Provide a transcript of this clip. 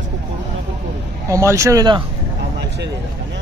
او مال شوی ده. مال شوی ده.